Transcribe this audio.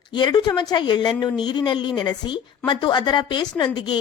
2 ಚಮಚ ಎಳ್ಳನ್ನು ನೀರಿನಲ್ಲಿ ನೆನೆಸಿ ಮತ್ತು ಅದರ ಪೇಸ್ಟ್ನೊಂದಿಗೆ.